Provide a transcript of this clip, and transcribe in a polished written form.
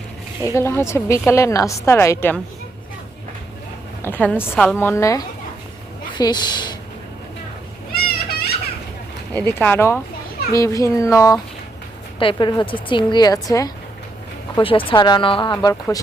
এগুলো হচ্ছে বিকালের নাস্তার আইটেম। এখানে সালমনের ফিশ, এদিকে আরো বিভিন্ন টাইপের হচ্ছে চিংড়ি আছে, খোসা ছাড়ানো, আবার খোসা।